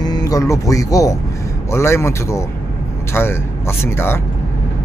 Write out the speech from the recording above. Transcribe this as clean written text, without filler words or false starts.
걸로 보이고 alignment도 잘 맞습니다.